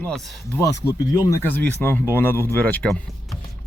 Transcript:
У нас два склопідйомника, звісно, бо вона двохдверочка.